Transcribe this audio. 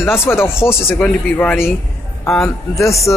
That's where the horses are going to be running. This